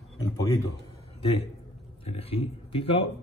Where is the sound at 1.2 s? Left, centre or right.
Left.